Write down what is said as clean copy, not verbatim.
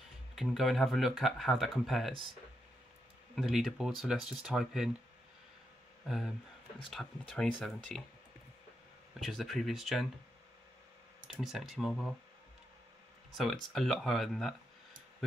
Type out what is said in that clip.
You can go and have a look at how that compares in the leaderboard. So let's just type in, the 2070, which is the previous gen, 2070 mobile. So it's a lot higher than that.